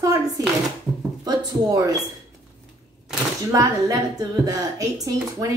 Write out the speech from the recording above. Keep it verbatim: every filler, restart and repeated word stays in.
Card is here for Taurus, July the eleventh through the eighteenth, twenty.